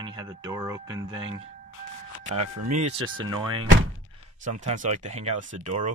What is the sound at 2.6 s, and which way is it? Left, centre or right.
Speech, right.